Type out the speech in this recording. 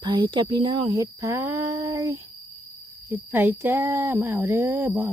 ไผ่จ้าพี่น้องเห็ดไผ่ เห็ดไผ่จ้ามาเอาเด้อบ่